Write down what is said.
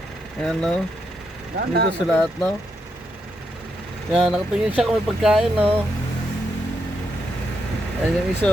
Ayan, no. Dito sila at, no. Yan, nakatingin siya kung may pagkain, no. Ayan yung isa.